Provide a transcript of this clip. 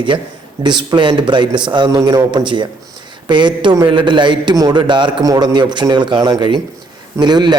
Display and brightness അതൊന്നിങ്ങനെ open ചെയ്യാം. അപ്പോൾ ഏറ്റവും മേളിലായിട്ട് light mode, dark mode എന്നീ ഓപ്ഷനുകൾ കാണാൻ കഴിയും. നിലവിൽ.